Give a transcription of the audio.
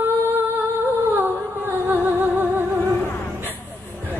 นา